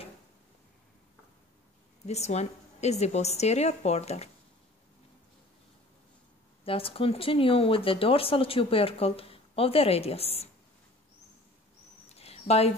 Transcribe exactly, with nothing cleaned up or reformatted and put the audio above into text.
This one is the posterior border that continue with the dorsal tubercle of the radius. By.